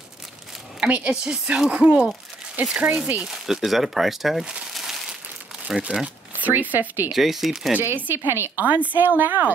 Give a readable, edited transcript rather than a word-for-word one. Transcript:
I mean, it's just so cool. It's crazy. Yeah. Is that a price tag? Right there? $3.50. JCPenney. JCPenney on sale now.